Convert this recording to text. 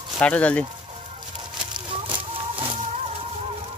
काटो जल्दी।